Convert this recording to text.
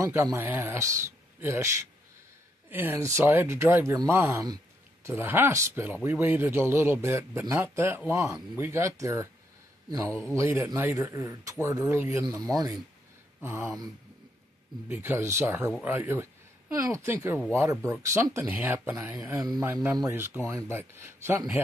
On my ass-ish. And so I had to drive your mom to the hospital. We waited a little bit, but not that long. We got there, late at night or toward early in the morning, because I don't think her water broke. Something happened, and my memory's going, but something happened.